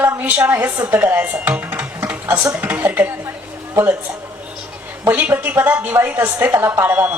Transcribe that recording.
मी शाणा हेच सिद्ध करायचं. असू दे, हरकत नाही, बोलत जा. बलिप्रतिपदा दिवाळीत असते, त्याला पाडवा.